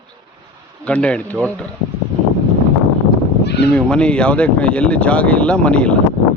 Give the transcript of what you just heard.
ಗಂಡ ಹೆಂಡತಿ ಒಟ್ಟು. ನಿಮಗೆ ಮನೆ ಯಾವುದೇ ಎಲ್ಲಿ ಜಾಗ ಇಲ್ಲ, ಮನೆ ಇಲ್ಲ.